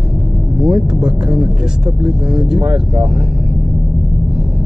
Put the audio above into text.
Muito bacana, que estabilidade. Demais o carro, né?